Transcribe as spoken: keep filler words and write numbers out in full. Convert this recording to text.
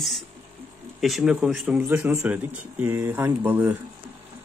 Eşimle konuştuğumuzda şunu söyledik. E, hangi balığı